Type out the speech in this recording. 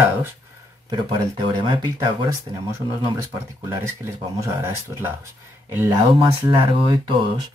Lados, pero para el teorema de Pitágoras tenemos unos nombres particulares que les vamos a dar a estos lados. El lado más largo de todos.